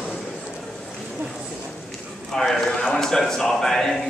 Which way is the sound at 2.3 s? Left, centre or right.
Centre.